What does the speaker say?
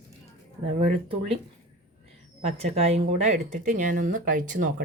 വെളുത്തുള്ളി പച്ചക്കായും കൂടെ എടുത്തിട്ട് ഞാനൊന്ന് കഴിച്ച് നോക്കട്ടെ.